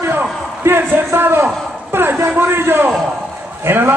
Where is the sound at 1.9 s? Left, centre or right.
Right.